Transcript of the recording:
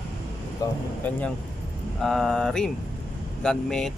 Ito, yung kanyang rim, gunmetal.